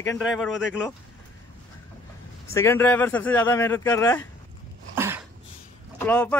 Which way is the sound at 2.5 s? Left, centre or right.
Centre.